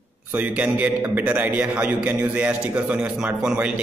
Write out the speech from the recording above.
So you can get a better idea how you can use AR stickers on your smartphone while